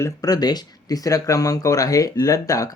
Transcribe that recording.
प्रदेश, तिसऱ्या क्रमांकावर आहे लद्दाख.